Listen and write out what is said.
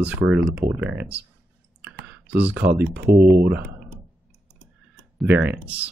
The square root of the pooled variance. So this is called the pooled variance.